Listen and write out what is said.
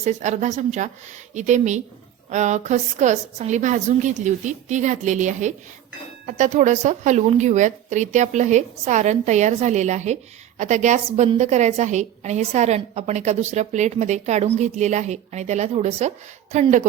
तसेच अर्धा चमचा इथे मी खसखस चांगली भाजून घेतली होती, ती घातलेली आहे. आता थोडंसं हलवून घेऊयात. तर इथे आपलं हे सारण तयार झालेलं आहे. आता गॅस बंद करायचा आहे आणि हे सारण आपण एका दुसऱ्या प्लेटमध्ये काढून घेतलेलं आहे आणि त्याला थोडंसं थंड.